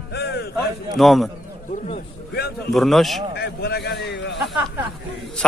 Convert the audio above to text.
Nomi? Burnosh.